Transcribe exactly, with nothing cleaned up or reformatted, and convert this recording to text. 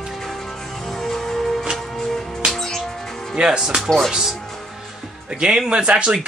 Yes, of course. A game that's actually